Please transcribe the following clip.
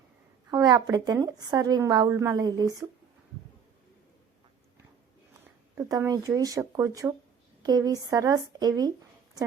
હવે આપણે તેને સર્વિંગ બાઉલમાં લઈ લઈશું. તો તમે જોઈ શકો છો કેવી સરસ એવી.